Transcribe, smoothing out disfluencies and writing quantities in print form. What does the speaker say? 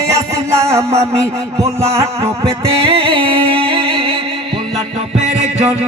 আসলাম আমি পোলা টোপেতে, পোলা টোপের জন্য।